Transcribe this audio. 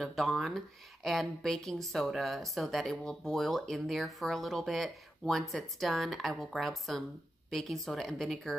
Dawn and baking soda so that it will boil in there for a little bit. Once it's done, I will grab some baking soda and vinegar.